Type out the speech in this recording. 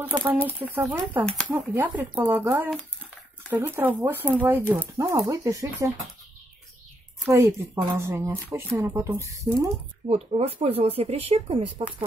Сколько поместится в это? Ну, я предполагаю, что литров 8 войдет. Ну, а вы пишите свои предположения. Скотч, наверное, потом сниму. Вот, воспользовалась я прищепками с подсказкой.